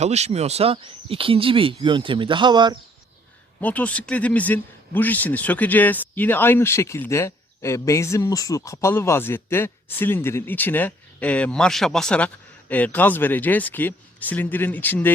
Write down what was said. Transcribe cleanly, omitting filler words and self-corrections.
Çalışmıyorsa ikinci bir yöntemi daha var. Motosikletimizin bujisini sökeceğiz. Yine aynı şekilde benzin musluğu kapalı vaziyette silindirin içine marşa basarak gaz vereceğiz ki silindirin içinde.